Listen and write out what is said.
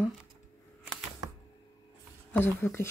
Also wirklich.